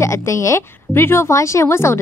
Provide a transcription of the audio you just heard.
အသင်းရဲ့ Retro Version ဝတ်စုံ